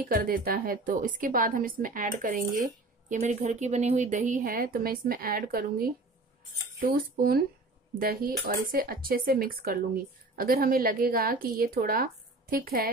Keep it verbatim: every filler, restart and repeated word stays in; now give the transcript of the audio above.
कर देता है। तो इसके बाद हम इसमें ऐड करेंगे, ये मेरे घर की बनी हुई दही है, तो मैं इसमें ऐड करूंगी टू स्पून दही और इसे अच्छे से मिक्स कर लूंगी। अगर हमें लगेगा कि ये थोड़ा थिक है।